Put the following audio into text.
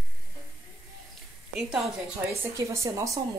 Então, gente, ó, esse aqui vai ser nosso almoço.